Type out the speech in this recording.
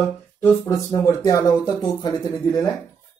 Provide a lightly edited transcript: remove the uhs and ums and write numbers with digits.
तोच प्रश्न वरती आला होता, तो खाली त्यांनी दिलेला आहे.